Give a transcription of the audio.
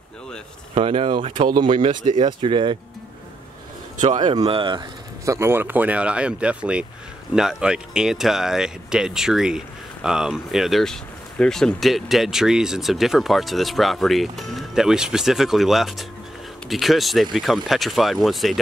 No lift. I know, I told them we missed it yesterday. So I am, something I want to point out, I am definitely not like anti-dead tree. You know, there's some dead trees in some different parts of this property that we specifically left because they've become petrified once they